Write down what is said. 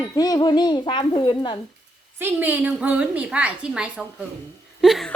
พี่ผู้นี่สามผืนนั่น สิ้นมีหนึ่งผืน มีผ้าสิ้นไหมสองผืน.